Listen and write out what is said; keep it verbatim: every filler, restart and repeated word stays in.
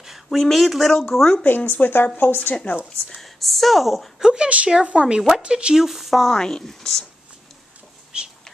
We made little groupings with our Post-it notes. So, who can share for me? What did you find?